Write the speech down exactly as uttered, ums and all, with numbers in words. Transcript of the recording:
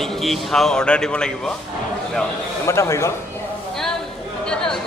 কি খাওঁ অৰ্ডাৰ দিব লাগিব। তোমাৰ হৈ গ'ল।